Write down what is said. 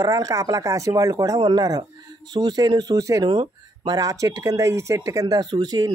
గుర్రాలు కాపలా కాసే వాళ్ళు కూడా ఉన్నారు. చూసాను మరి ఆ చెట్టు కింద ఈ చెట్టు కింద చూసి.